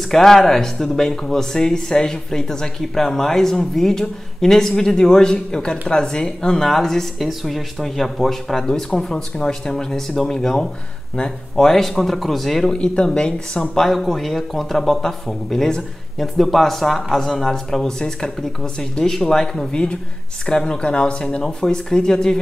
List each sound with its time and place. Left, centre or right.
0.1 s speech: centre
12.7 s speech: centre
13.6 s speech: centre
19.7 s speech: centre